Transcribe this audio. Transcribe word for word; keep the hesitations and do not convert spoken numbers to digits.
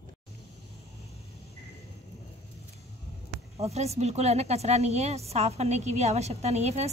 और फ्रेंड्स बिल्कुल है ना कचरा नहीं है, साफ़ करने की भी आवश्यकता नहीं है फ्रेंड्स।